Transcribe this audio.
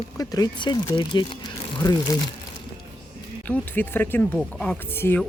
39 гривень. Тут від Фрекен Бок акції.